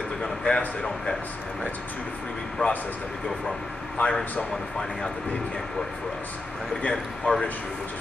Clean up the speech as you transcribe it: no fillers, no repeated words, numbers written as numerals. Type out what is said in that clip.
They're going to pass, they don't pass. And it's a 2 to 3 week process that we go from hiring someone to finding out that they can't work for us. But again, our issue, which is